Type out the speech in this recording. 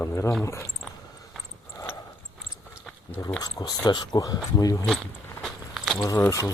Ранок. Дорожку, стежку мою вважаю, що.